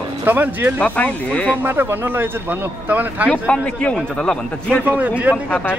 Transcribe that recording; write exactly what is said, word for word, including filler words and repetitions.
तपाईँ जिएलटी तपाईँले full form मात्र भन्नु ल, एकचोटि भन्नु। तपाईँलाई थाहा त्यो फर्मले के हुन्छ त ल भन्नु त? जिएलटीको फुल फर्म थाहा पाएर।